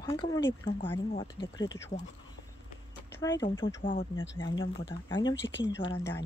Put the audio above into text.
황금올리브 이런 거 아닌 것 같은데 그래도 좋아. 후라이드 엄청 좋아하거든요. 전 양념보다. 양념치킨인 줄 알았는데 아니야.